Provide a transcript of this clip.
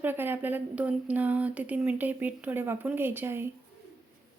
प्रकारे आपल्याला 2 ते 3 मिनटं हे पीठ थोडे वाफवून घ्यायचे आहे.